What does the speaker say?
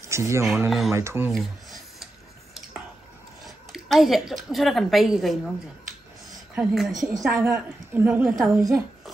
ꯁꯤ ꯌꯦꯡꯉꯣꯅꯦ ꯅꯣꯏ ꯃꯥꯏꯊꯣꯡ ꯌꯦꯡꯉꯣ꯫ ꯑꯩꯁꯦ ꯁꯨꯝ ꯁꯣꯝ ꯅꯥꯀꯟ ꯄꯩꯒꯦ ꯀꯩꯅꯣ ꯈꯪꯗꯦ꯫ ꯈꯪꯗꯦ, ꯉꯁꯤ ꯏꯆꯥꯒ ꯏꯃꯧꯒ ꯇꯧꯔꯤꯁꯦ꯫